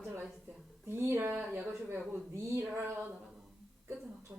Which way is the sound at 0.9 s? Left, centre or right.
Right.